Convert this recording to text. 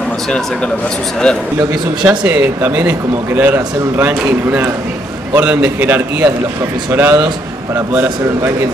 Información acerca de lo que va a suceder. Lo que subyace también es como querer hacer un ranking, una orden de jerarquías de los profesorados para poder hacer un ranking.